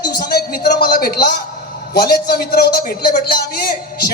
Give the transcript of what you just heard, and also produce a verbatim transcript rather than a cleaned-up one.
दिवसानं एक मित्र मला भेटला, कॉलेजचा मित्र होता. भेटले भेटले आम्ही.